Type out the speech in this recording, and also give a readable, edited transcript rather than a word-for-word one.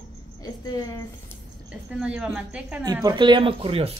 Este no lleva manteca, nada. ¿Y por qué le llaman currioso?